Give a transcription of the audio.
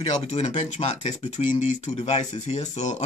I'll be doing a benchmark test between these two devices here. So